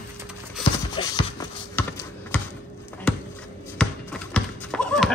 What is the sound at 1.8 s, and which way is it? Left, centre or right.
Computer keyboard, centre.